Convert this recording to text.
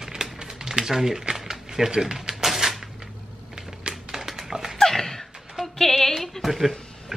These aren't even, you have to. Okay.